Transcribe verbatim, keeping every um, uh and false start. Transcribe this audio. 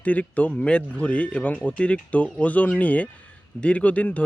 অতিরিক্ত মেদভুঁড়ি এবং অতিরিক্ত ওজন নিয়ে দীর্ঘদিন ধরে।